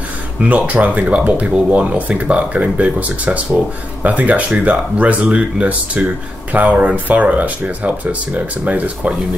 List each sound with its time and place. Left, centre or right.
0.4 s speech: right